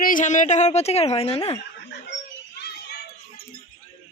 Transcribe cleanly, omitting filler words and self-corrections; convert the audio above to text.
এই ঝামেলাটা হওয়ার পর থেকে আর হয় না, না।